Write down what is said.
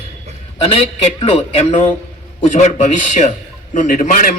અને કેટલું એમનું ઉજ્જવળ ભવિષ્યનું નિર્માણ.